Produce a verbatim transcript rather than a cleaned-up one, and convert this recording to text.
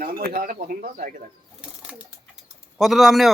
কতটা দাম নেবে?